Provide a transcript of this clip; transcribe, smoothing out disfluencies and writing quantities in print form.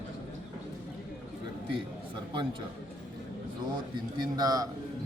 व्यक्ती, सरपंच, जो तीन तीनदा.